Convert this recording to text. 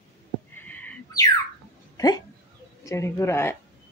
थे चढ़ी ᱠᱚ ᱨᱟᱜ᱾